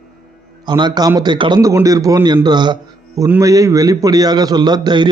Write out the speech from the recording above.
ஆனால் காமத்தை கடந்து கொண்டிருப்பவன் என்றால் உண்மையை வெளிப்படையாக சொல்ல தைரியம்.